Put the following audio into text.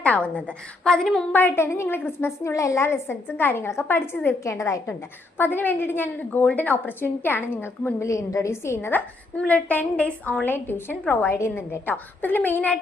ആവുന്നത്. അപ്പോൾ അതിന് മുമ്പായിട്ട് തന്നെ നിങ്ങൾ ക്രിസ്മസിനുള്ള എല്ലാ ലെസൺസും കാര്യങ്ങളൊക്കെ പഠിച്ചു തീർക്കേണ്ടതായിട്ടുണ്ട്. അപ്പോൾ അതിന് വേണ്ടിയിട്ട് ഞാനൊരു ഗോൾഡൻ ഓപ്പർച്യൂണിറ്റി ആണ് നിങ്ങൾക്ക് മുൻപിൽ ഇൻട്രൊഡ്യൂസ് ചെയ്യുന്നത്. നമ്മൾ 10 days online tuition provide ചെയ്യുന്നുണ്ട് കേട്ടോ. അപ്പോൾ ഇതിൽ മെയിനായിട്ട്